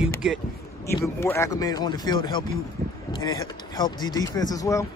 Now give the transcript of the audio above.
You get even more acclimated on the field to help you and it help the defense as well?